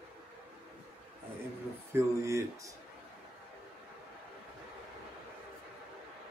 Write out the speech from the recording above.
I am an affiliate.